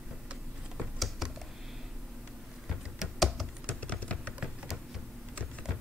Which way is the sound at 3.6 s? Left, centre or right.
Left.